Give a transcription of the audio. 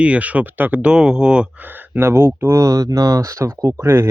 І щоб так довго не було на ставку криги.